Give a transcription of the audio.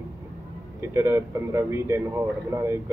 تے 15-20 دن ہور بنا۔